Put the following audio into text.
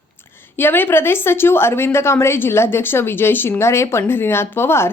यावेळी प्रदेश सचिव अरविंद कांबळे, जिल्हाध्यक्ष विजय शिंगारे, पंढरीनाथ पवार.